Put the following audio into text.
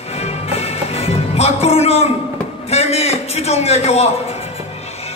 밖으로는 대미 추종 외교와.